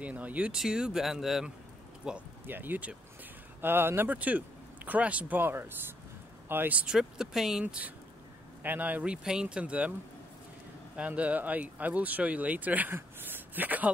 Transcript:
You know, YouTube and, well, yeah, YouTube. Number two, crash bars. I stripped the paint and I repainted them, and I will show you later the color.